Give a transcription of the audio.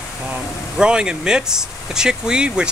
Growing amidst the chickweed, which